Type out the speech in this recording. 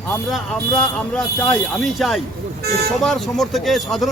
আমরা চাই, আমি চাই যে সবার সমর্থকে সাধারণ।